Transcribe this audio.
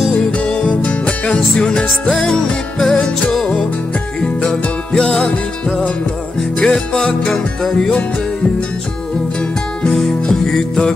La canción está en mi pecho, cajita golpeada y tabla, que pa' cantar yo te he hecho. Cajita.